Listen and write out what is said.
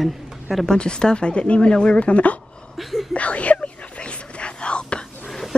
Got a bunch of stuff. I didn't even know we were coming. Oh, Ellie hit me in the face with that help.